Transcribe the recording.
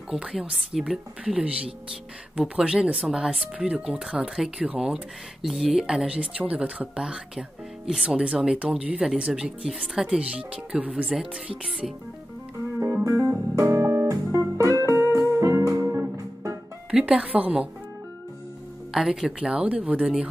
Compréhensibles, plus logiques. Vos projets ne s'embarrassent plus de contraintes récurrentes liées à la gestion de votre parc. Ils sont désormais tendus vers les objectifs stratégiques que vous vous êtes fixés. Plus performants. Avec le cloud, vos données